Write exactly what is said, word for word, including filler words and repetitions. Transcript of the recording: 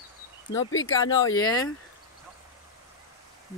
No pican hoy, ¿eh?